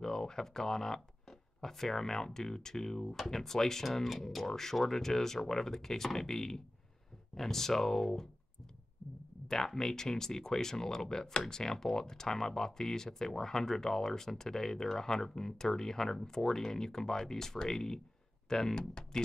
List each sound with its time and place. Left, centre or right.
0.0 s speech: centre
4.5 s speech: centre
9.5 s speech: centre